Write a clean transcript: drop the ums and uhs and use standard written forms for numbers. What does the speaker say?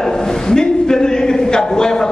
Nit dana yëkkati kàddu woyofal.